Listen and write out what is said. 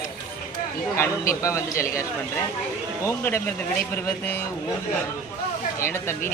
கண்டிப்பாக வந்து டெலிகாஸ்ட் பண்ணுறேன். உங்களிடமிருந்து விடைபெறுவது உங்கள் என்ன தம்பி.